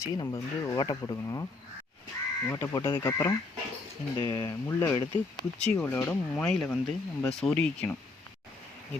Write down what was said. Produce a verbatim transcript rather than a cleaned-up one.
நம்ம வந்து ஓட்டை போட்டுக்கணும். ஓட்டை போட்டதுக்கப்புறம் இந்த முள்ளை எடுத்து குச்சிகளோட முனையில் வந்து நம்ம சொருகிக்கணும்.